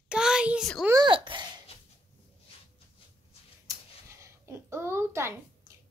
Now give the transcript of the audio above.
Guys, look! I'm all done.